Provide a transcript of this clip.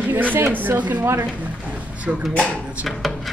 He was saying silk and water. Silk and water, that's it.